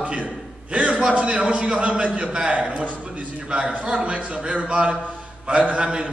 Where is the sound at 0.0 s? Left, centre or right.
Right.